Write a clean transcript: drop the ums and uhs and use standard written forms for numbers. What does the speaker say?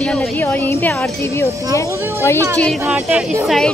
नदी, और यहीं पे आरती भी होती है। और ये चीर घाट है इस साइड।